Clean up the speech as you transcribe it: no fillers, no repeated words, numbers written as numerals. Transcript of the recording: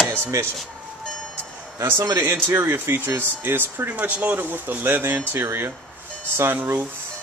transmission. Now, some of the interior features is pretty much loaded with the leather interior, sunroof.